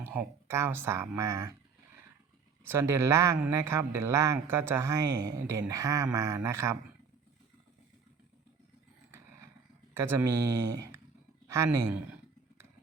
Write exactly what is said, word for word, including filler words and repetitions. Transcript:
หก เก้า สาม มา ส่วนเด่นล่างนะครับ เด่นล่างก็จะให้เด่น ห้า มานะครับ ก็จะมี ห้า หนึ่ง